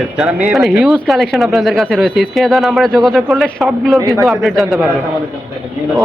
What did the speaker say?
যারা মেয়ে মানে হিউজ কালেকশন আপনাদের কাছে রয়েছে। স্ক্রিনে দেওয়া নাম্বারে যোগাযোগ করলে সবগুলোর কিন্তু আপডেট জানতে পারবেন। আমাদের কাছে দেখেন, মেয়ে।